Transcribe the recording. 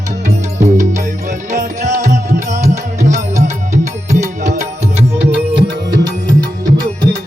कैवल्याच्या कारणाला मुकेला चकोर.